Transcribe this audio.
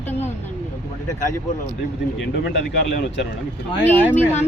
ఉందండి. అంటే కాజీపూర్లో ఉంది. ఇప్పుడు దీనికి ఎండోమెంట్ అధికారులు ఏమైనా వచ్చారు మేడం ఇక్కడ? మేము.